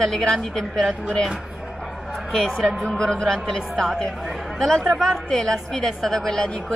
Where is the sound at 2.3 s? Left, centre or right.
Centre.